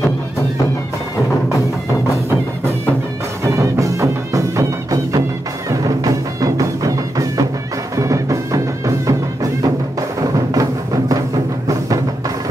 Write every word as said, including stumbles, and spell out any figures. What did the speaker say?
(no speech)